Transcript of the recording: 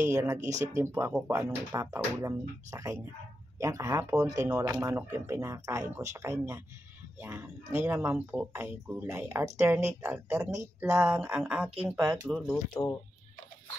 Yan, nag-isip din po ako kung anong ipapaulam sa kanya. Yan, kahapon, tinolang manok yung pinakain ko sa kanya. Yan. Ngayon naman po ay gulay. Alternate, alternate lang ang aking pagluluto.